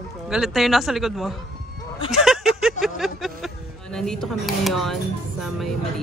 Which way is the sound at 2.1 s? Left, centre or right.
Centre.